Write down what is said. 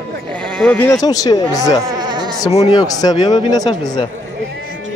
ما بيناتهمش بزاف، السمونيه والكسابيه ما بيناتهاش بزاف.